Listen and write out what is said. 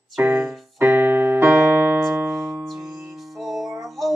3, 4, 1, 2, 3, 4, hold.